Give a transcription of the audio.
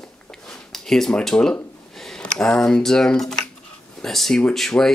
Here's my toilet, and let's see which way